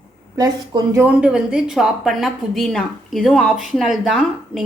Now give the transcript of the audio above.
Plus கொஞ்சோண்டு வந்து சாப் பண்ண புதினா, இதுவும் ஆப்ஷனல் தான். நீங்கள்.